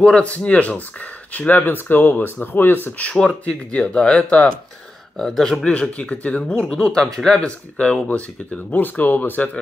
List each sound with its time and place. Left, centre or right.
0.0 s speech: left
3.0 s speech: centre
5.7 s speech: left
8.7 s speech: left